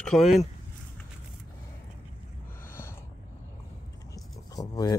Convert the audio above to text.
Coin. Probably.